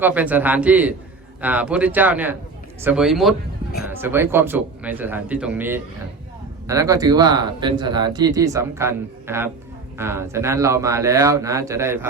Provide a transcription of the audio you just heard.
ก็เป็นสถานที่พระพุทธเจ้าเนี่ยเสวยมุตเสวยความสุขในสถานที่ตรงนี้ อันนั้นก็ถือว่าเป็นสถานที่ที่สำคัญนะครับ ฉะนั้นเรามาแล้วนะจะได้พา